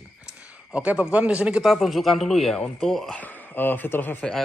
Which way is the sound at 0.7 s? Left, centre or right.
Centre.